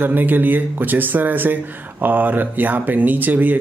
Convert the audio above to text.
करने के लिए कुछ इस तरह से, और यहाँ पे नीचे भी एक।